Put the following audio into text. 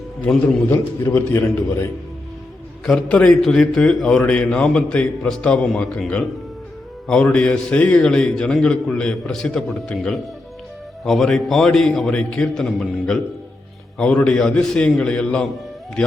1 முதல் 22 வரை. கர்த்தரை துதித்து அவருடைய நாமத்தை பிரஸ்தாபமாக்குங்கள். அவருடைய செய்கைகளை ஜனங்களுக்குள்ளே பிரசித்தப்படுத்துங்கள். அவரை பாடி அவரை கீர்த்தனம் பண்ணுங்கள். அவருடைய அதிசயங்களை எல்லாம்.